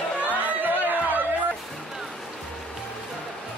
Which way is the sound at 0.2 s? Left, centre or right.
Right.